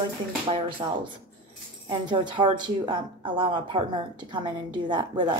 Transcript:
things by ourselves. And so it's hard to allow a partner to come in and do that with us.